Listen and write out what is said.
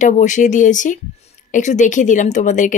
বসিয়ে দিয়েছি, একটু দেখিয়ে দিলাম তোমাদেরকে।